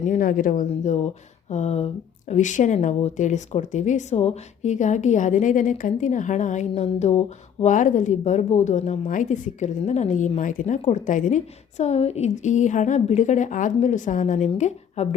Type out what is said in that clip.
Genuine ಆಗಿರೋ ಒಂದು ವಿಷಯನೇ ನಾವು ತಿಳಿಸ್ಕೊಡ್ತೀವಿ. ಸೊ ಹೀಗಾಗಿ 15ನೇ ಕಂತಿನ ಹಣ ಇನ್ನೊಂದು ವಾರದಲ್ಲಿ ಬರ್ಬೋದು ಅನ್ನೋ ಮಾಹಿತಿ ಸಿಕ್ಕಿರೋದ್ರಿಂದ ನಾನು ಈ ಮಾಹಿತಿನ ಕೊಡ್ತಾಯಿದ್ದೀನಿ. ಸೊ ಈ ಹಣ ಬಿಡುಗಡೆ ಆದಮೇಲೂ ಸಹ ನಾನು ನಿಮಗೆ ಅಪ್ಡೇಟ್.